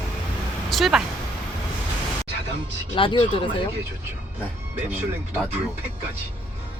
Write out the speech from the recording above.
출발! 라디오 들으세요? 네, 저는 라디오.